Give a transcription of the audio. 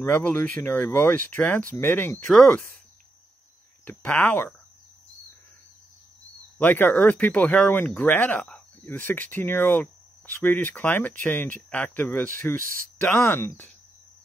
Revolutionary voice transmitting truth to power. Like our Earth People heroine Greta, the 16-year-old Swedish climate change activist who stunned